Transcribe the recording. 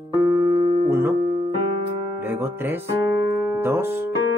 1, luego 3, 2.